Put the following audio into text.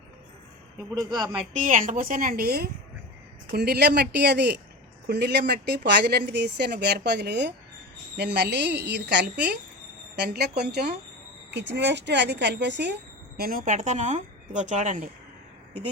ఇప్పుడు మట్టి ఎండపోసానండి. కుండీల్లో మట్టి, అది కుండీల్లో మట్టి పాజులన్నీ తీసాను, బీరపాజులు. నేను మళ్ళీ ఇది కలిపి దాంట్లో కొంచెం కిచెన్ వేస్ట్ అది కలిపేసి నేను పెడతాను. ఇదిగో చూడండి. ఇది.